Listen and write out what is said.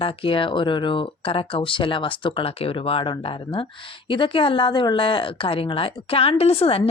ഉണ്ടാക്കിയ ഓരോരോ കരകൗശല വസ്തുക്കളൊക്കെ ഒരുപാടുണ്ടായിരുന്നു. ഇതൊക്കെ അല്ലാതെയുള്ള കാര്യങ്ങളായി കാൻഡിൽസ് തന്നെ.